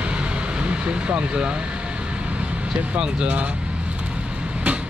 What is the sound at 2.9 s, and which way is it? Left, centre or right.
Speech, right.